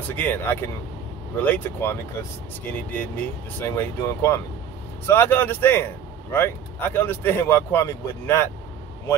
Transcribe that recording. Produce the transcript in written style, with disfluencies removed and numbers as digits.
Once again, I can relate to Kwame because Skinny did me the same way he doing Kwame. So I can understand, right? I can understand why Kwame would not want.